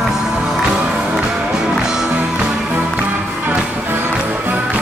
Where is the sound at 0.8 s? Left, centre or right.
Right.